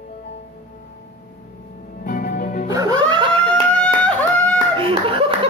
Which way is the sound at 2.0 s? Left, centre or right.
Left.